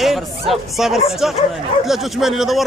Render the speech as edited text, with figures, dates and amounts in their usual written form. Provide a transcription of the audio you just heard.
06 83. هذا هو.